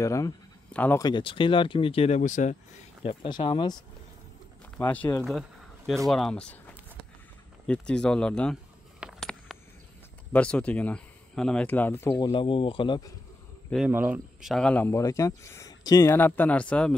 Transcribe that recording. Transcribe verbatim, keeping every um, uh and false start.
Yerim. Aloqaga chiqinglar, kimga kerak bo'lsa gaplashamiz. Mana shu yerda berib yuboramiz. yetti yuz dollardan bir sotigini. Mana maytlarni to'g'irlab, o'vi qilib, bemalol shag'al ham bor ekan. Keyin yana bitta narsa.